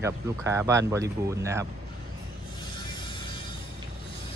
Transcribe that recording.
กับลูกค้าบ้านบริบูรณ์นะครับ